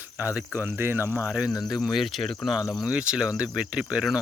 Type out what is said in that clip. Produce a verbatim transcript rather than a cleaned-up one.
அதுக்கு வந்து நம்ம அரவிந்த் வந்து முயற்சி எடுக்கணும். அந்த முயற்சியில் வந்து வெற்றி பெறணும்.